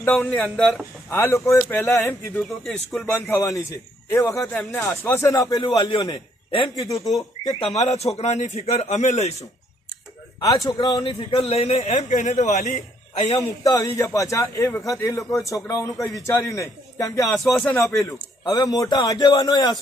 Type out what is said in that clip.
લોકડાઉનની અંદર આ લોકોએ પહેલાં એમ કીધું હતું કે સ્કૂલ બંધ થવાની છે. એ વખત એમને આશ્વાસન આપેલું વાલીઓને, એમ કીધું હતું કે તમારા છોકરાની ફિકર અમે લઈશું. આ છોકરાઓની ફિકર લઈને એમ કહીને તો વાલી અહીંયા મૂકતા આવી ગયા પાછા. એ વખત એ લોકોએ છોકરાઓનું કંઈ વિચાર્યું નહીં, કેમ કે આશ્વાસન આપેલું. હવે મોટા આગેવાનોએ.